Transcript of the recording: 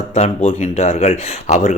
தான் போகின்றார்கள். அவர்கள்.